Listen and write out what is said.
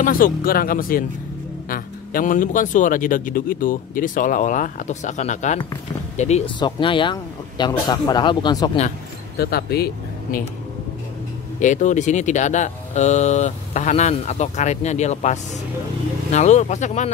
Masuk ke rangka mesin. Nah, yang menimbulkan suara jedag-jedug itu jadi seolah-olah atau seakan-akan jadi soknya yang rusak, padahal bukan soknya, tetapi nih, yaitu di sini tidak ada tahanan atau karetnya dia lepas. Nah, lalu lepasnya kemana?